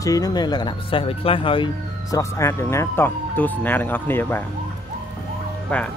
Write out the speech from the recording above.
ជីនេះមានលក្ខណៈពិសេសអ្វីខ្លះហើយស្រស់ស្អាតយ៉ាងណាតោះទស្សនាទាំងអស់គ្នាបាទ។ បាទ។